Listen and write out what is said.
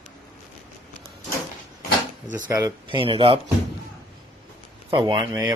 I just got to paint it up. If I want, may.